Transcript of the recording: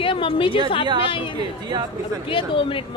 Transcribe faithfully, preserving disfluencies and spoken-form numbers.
ये मम्मी जी साथ में आई है। जी आप रुकिए दो मिनट।